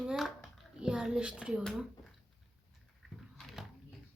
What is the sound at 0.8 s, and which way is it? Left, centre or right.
Speech, centre.